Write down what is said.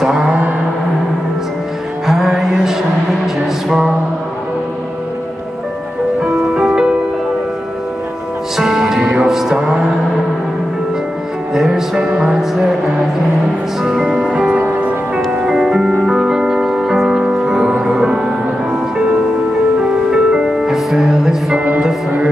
Stars, are you shining just for City of stars, there's so much that I can't see. Who knows? I feel it from the first.